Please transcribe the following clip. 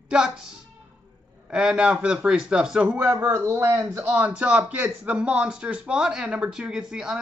Ducks. And now for the free stuff. So whoever lands on top gets the monster spot, and number 2 gets the